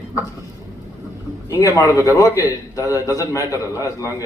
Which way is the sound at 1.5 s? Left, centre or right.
Left.